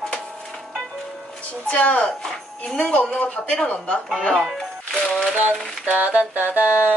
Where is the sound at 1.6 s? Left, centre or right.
Left.